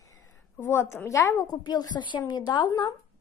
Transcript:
Вот, я его купил совсем недавно.